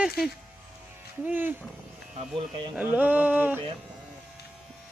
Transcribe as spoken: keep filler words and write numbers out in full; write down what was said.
Habol kayang Hello.